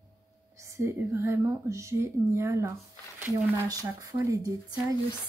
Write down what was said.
C'est vraiment génial. Et on a à chaque fois les détails aussi.